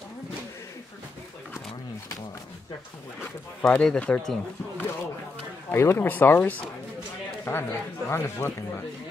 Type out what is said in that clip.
Bonnie and Clyde. Friday the 13th. Are you looking for Star Wars? Kinda. Well, I'm just looking, but.